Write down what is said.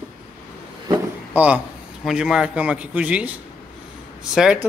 Ó, onde marcamos aqui com o giz, certo?